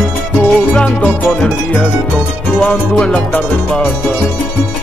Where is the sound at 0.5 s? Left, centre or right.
Left.